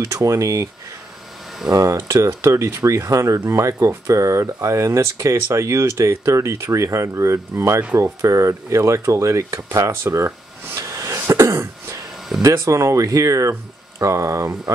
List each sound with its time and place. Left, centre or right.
0.0 s speech: right
1.7 s speech: right